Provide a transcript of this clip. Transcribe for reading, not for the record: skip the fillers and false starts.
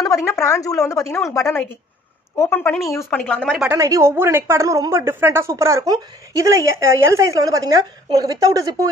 வந்து பார்த்தீங்கன்னா பிராஞ்சூல வந்து பார்த்தீங்கன்னா உங்களுக்கு button ID open பண்ணி நீங்கள் யூஸ் பண்ணிக்கலாம். அந்த மாதிரி பட்டன் ஐடி ஒவ்வொரு நெக் பேட்டர்னும் ரொம்ப டிஃப்ரெண்ட்டாக சூப்பராக இருக்கும். இதில் எல் சைஸில் வந்து பார்த்தீங்கன்னா உங்களுக்கு வித்தவுட் ஜிப்பும்.